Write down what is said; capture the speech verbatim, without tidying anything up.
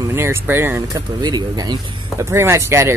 Manure spreader and a couple of video games. But pretty much got